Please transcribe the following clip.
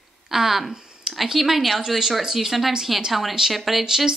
I keep my nails really short, so you sometimes can't tell when it's chipped, but it's just